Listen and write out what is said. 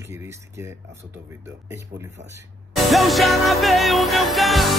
Γυρίστηκε αυτό το βίντεο. Έχει πολύ φάση. Eu já lavei o meu carro.